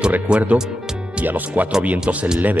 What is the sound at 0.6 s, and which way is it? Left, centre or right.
Music, centre.